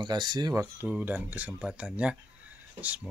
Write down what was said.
Terima kasih waktu dan kesempatannya. Semoga.